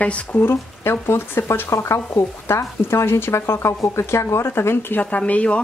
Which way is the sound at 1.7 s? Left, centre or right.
Left.